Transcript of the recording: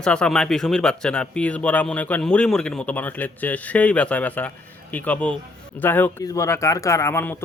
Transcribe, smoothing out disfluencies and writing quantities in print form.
চাচা মাইপি সুমির পাচ্ছে না, পিস বড়া মনে করেন মুড়ি মুরগির মতো মানুষ লেচ্ছে, সেই বেচা বেচা কি কব। যাই হোক, পিস বড়া কার কার আমার মতো।